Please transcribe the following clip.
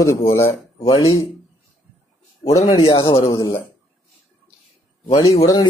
போல வலி உடனடியாக வருவதில்லை. வலி உடனடி.